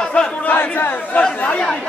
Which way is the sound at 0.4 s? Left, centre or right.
Left.